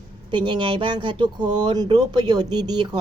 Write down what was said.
เป็นยังไงบ้างคะทุกคนรู้ประโยชน์ดีๆของ